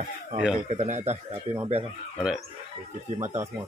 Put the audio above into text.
Ya. Okay, kita naik atas. Tapi memang best lah. Alright. Okay, cuci mata semua.